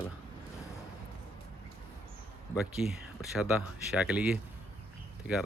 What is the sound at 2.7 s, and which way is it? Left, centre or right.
Speech, centre.